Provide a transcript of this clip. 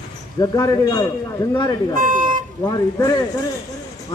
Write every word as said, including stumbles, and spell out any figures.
జగ్గారెడ్డి గారు, జంగారెడ్డి గారు, వారు ఇద్దరే.